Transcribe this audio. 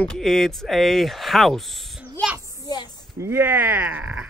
It's a house. Yes. Yes. Yeah.